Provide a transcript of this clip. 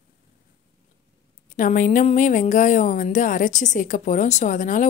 நம்ம இன்னுமே வெங்காயம் வந்து அரைச்சி சேர்க்க போகிறோம். ஸோ அதனால்